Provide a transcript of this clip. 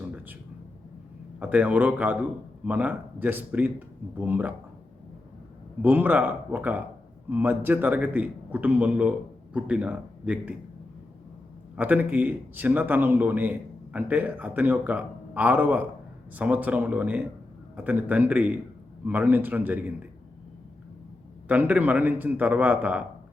ఉండొచ్చు. అతను ఎవరో కాదు, మన జస్ప్రీత్ బుమ్రా. బుమ్రా ఒక మధ్యతరగతి కుటుంబంలో పుట్టిన వ్యక్తి. అతనికి చిన్నతనంలోనే, అంటే అతని యొక్క 6వ సంవత్సరంలోనే అతని తండ్రి మరణించడం జరిగింది. తండ్రి మరణించిన తర్వాత